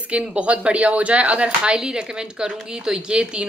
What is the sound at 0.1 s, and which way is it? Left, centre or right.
A woman's voice, right.